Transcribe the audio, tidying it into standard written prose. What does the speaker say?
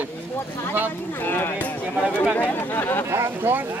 ครับ ช้อน